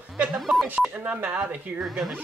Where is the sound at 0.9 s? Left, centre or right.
Right.